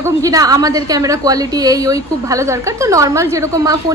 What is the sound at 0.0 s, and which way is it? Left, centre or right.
A woman's voice, centre.